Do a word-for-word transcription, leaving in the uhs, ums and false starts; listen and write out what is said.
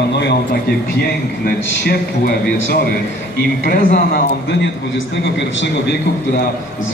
Panują takie piękne, ciepłe wieczory. Impreza na Ondynie dwudziestego pierwszego wieku, która